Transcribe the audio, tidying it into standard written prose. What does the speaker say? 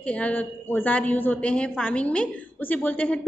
औजार यूज़ होते हैं फार्मिंग में, उसे बोलते हैं।